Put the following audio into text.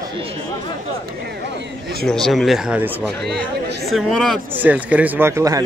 نعجة مليحة هذه تبارك الله. سي مراد. سي عبد الكريم تبارك الله.